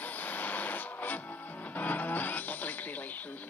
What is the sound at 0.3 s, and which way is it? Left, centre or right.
Music, left.